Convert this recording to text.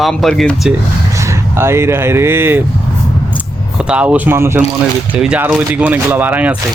Bumper কিনছে। I রে high রে, কত আউশ মানুষের মনের ভিতরে। ওই যে আরো ওইদিকে অনেকগুলা বারাং আছে।